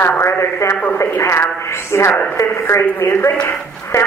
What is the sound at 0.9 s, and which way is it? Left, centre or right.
A woman's voice, left.